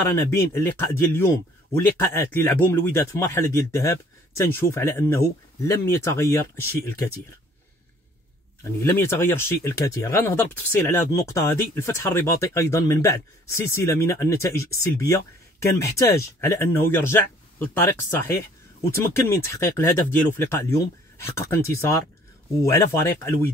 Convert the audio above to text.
مقارنة بين اللقاء ديال اليوم واللقاءات اللي لعبهم الوداد في المرحلة ديال الذهاب، تنشوف على انه لم يتغير الشيء الكثير، يعني لم يتغير الشيء الكثير. غنهضر بالتفصيل على هذه النقطة هذه. الفتح الرباطي أيضا من بعد سلسلة من النتائج السلبية كان محتاج على انه يرجع للطريق الصحيح وتمكن من تحقيق الهدف ديالو في لقاء اليوم، حقق انتصار وعلى فريق الوداد.